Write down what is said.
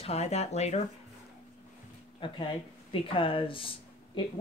Tie that later, okay, because it